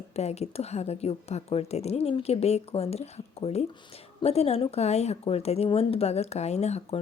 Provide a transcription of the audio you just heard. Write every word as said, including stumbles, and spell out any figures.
ಸಪ್ಪೆ ಆಗಿತ್ತು, ಹಾಗಾಗಿ ಉಪ್ಪು ಹಾಕ್ಕೊಳ್ತಾ ಇದ್ದೀನಿ. ನಿಮಗೆ ಬೇಕು ಅಂದರೆ ಹಾಕ್ಕೊಳ್ಳಿ. ಮತ್ತು ನಾನು ಕಾಯಿ ಹಾಕ್ಕೊಳ್ತಾ ಇದ್ದೀನಿ. ಒಂದು ಭಾಗ ಕಾಯಿನ ಹಾಕ್ಕೊಂಡು.